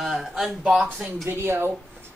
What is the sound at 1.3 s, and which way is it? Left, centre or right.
Speech, right.